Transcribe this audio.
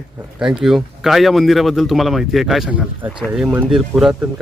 Thank you. काय या मंदिराबद्दल तुम्हाला माहिती आहे, काय सांगाल? अच्छा, हे मंदिर पुरातन.